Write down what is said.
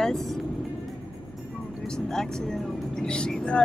Yes. Oh, there's an accident over there. You see that?